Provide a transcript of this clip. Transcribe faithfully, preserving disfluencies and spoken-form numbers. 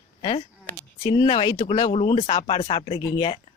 ஆ? சின்ன வயிற்றுக்குள்ளே உளுண்டு சாப்பாடு சாப்பிட்ருக்கீங்க.